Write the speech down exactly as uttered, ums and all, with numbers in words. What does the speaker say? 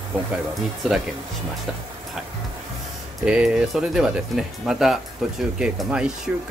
今回はみっつだけにしました。はい。えー、それではですね、また途中経過、まあいっしゅうかん。